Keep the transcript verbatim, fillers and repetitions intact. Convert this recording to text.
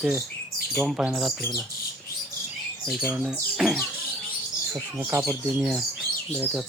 দম পায় না রাত্রিবেলা, এই কারণে সবসময় কাপড় দিয়ে নিয়ে বেড়াতে হচ্ছে।